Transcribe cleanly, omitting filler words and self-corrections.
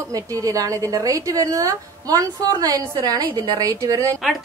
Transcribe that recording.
Material ആണ്. ഇതിന്റെ rate വരുന്നത് 1490 ആണ് ഇതിന്റെ റേറ്റ് വരുന്നത്. അടുത്ത